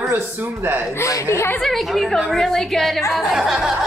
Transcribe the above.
Never assumed that in my head. You guys are making me feel really good about myself.